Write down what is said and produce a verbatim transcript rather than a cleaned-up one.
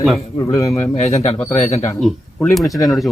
ഏജന്റാണ്, പത്ര ഏജന്റാണ്. പുള്ളി വിളിച്ചിട്ട് എന്നോട്.